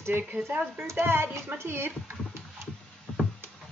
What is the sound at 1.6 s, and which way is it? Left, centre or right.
Speech, right.